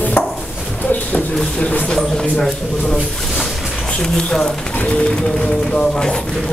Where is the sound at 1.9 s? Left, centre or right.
Centre.